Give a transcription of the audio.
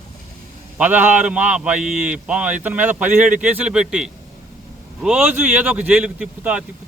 16 ఇతని మీద 17 కేసులు పెట్టి రోజు ఏదో ఒక జైలుకు తిప్పుతా.